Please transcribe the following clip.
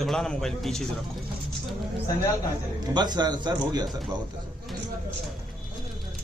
बड़ा ना मोबाइल पीछे से रखो। संजाल कहाँ चले गए? बस सर हो गया सर, बहुत है सर।